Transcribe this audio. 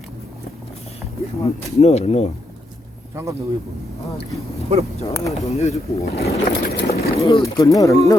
넣어라, 넣어. 장갑 넣어 입어. 아, 버려. 자, 좀 넣어주고. 그 넣어라, 넣어.